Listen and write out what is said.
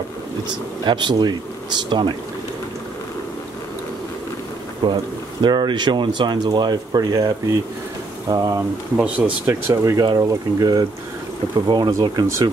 It's absolutely stunning. But they're already showing signs of life, pretty happy. Most of the sticks that we got are looking good. The Pavona's looking super.